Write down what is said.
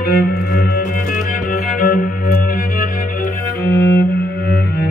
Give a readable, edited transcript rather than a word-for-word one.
(no speech)